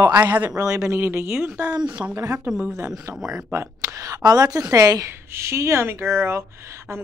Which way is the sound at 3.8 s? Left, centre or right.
Right.